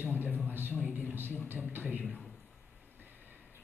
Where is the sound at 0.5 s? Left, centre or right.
Right.